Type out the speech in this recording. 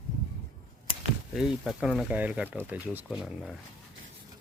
ఈ పక్కన ఉన్న కాయలు కట్ అవుతాయి, చూసుకోనన్నా.